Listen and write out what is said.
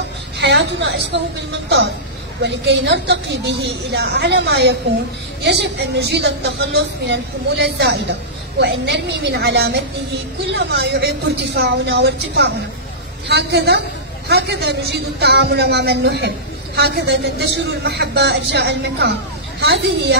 حياتنا أشبه بالمنطاد، ولكي نرتقي به إلى أعلى ما يكون يجب أن نجيد التخلص من الحمولة الزائدة، وأن نرمي من على متنه كل ما يعيق ارتفاعنا وارتقاؤنا. هكذا نجيد التعامل مع من نحب، هكذا تنتشر المحبة أرجاء المكان. هذه هي.